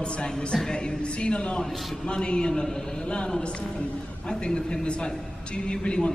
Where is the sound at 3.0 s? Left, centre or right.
Left.